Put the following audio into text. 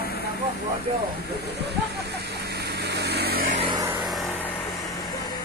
Bodoh.